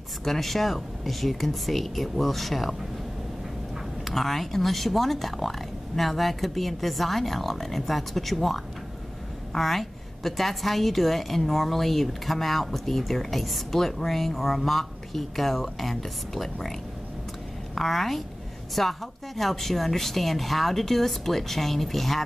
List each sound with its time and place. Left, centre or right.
0.2 s a woman's voice: centre
4.0 s a woman's voice: centre
17.7 s a woman's voice: centre